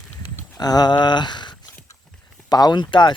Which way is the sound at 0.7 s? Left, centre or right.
Left.